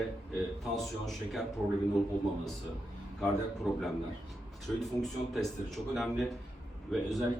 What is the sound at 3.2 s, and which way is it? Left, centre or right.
A man's voice, centre.